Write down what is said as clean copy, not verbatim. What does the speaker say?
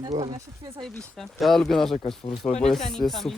Ja się czuję zajebiście. Ja lubię narzekać po prostu, bo jest super.